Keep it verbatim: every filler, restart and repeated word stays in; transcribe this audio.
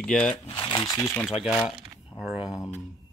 Get these, these ones I got are um,